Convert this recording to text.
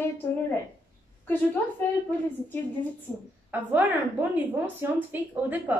Ton rêve. Que je dois faire pour les études de médecine? Avoir un bon niveau scientifique au départ.